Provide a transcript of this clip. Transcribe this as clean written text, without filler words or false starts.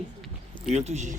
12시.